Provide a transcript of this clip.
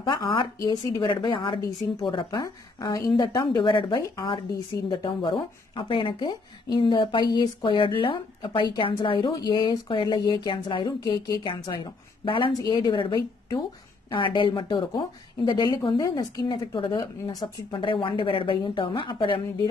அப்போ RAC divide by ஆர்டிசின்னு போடுறப்ப இந்த term divide by RTC இந்த டேர்ம் வரும். அப்போ எனக்கு இந்த பை ஏ ஸ்கொயர்டில் பை கேன்சல் ஆயிரும், ஏ ஸ்கொயர்ல ஏ கேன்சல் ஆயிரும், K K cancel ஆயிரும். Balance A divide by 2 del மட்டும் இருக்கும். இந்த டெல்லுக்கு வந்து இந்த ஸ்கின் எஃபெக்டோட நான் சப்ஸ்டியூட் பண்றேன் 1 divide by term. அப்போ.